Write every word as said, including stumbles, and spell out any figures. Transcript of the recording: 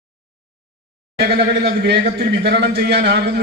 മേഖലകളിൽ അത് വേഗത്തിൽ വിതരണം ചെയ്യാനാകുന്നു.